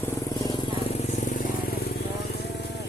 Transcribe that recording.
ค่ะ จ้าพี่น้องเด้อ